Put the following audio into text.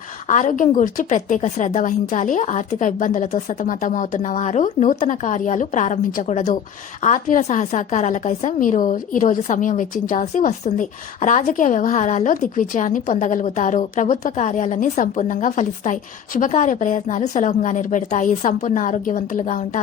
ఆరోగ్యం గురించి ప్రత్యేక శ్రద్ధ వహించాలి. ఆర్థిక ఇబ్బందులతో సతమతమవుతున్న వారు నూతన కార్యాలు ప్రారంభించకూడదు. ఆత్మీయుల సహకారాల కోసం మీరు ఈరోజు సమయం వెచ్చించాల్సి వస్తుంది. రాజకీయ వ్యవహారాల్లో దిగ్విజయాన్ని పొందగలుగుతారు. ప్రభుత్వ కార్యాలన్నీ సంపూర్ణంగా ఫలిస్తాయి. శుభకార్య ప్రయత్నాలు సులభంగా నెరవేరుతాయి. సంపూర్ణ ఆరోగ్యవంతులుగా ఉంటారు.